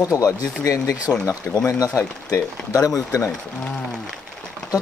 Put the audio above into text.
ことが実現できそうになくてごめんなさいって誰も言ってないんですよ。だ。